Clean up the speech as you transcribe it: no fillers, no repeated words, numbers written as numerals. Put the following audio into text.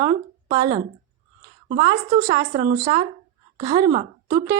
3, પલંગ. વાસ્તુશાસ્ત્ર અનુસાર ઘરમાં તૂટેલું.